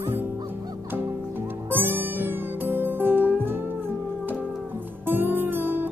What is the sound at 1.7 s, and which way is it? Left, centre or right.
Music, right.